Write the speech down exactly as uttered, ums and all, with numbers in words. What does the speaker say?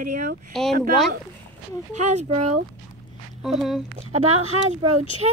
Video And about what? Hasbro. Uh-huh. About Hasbro. Check.